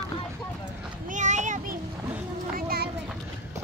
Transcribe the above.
मैं आई अभी।